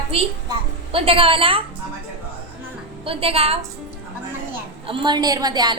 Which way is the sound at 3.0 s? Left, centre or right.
Right.